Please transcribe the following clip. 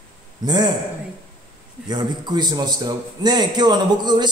ねえ。いや、びっくりしました。ねえ、今日僕が嬉し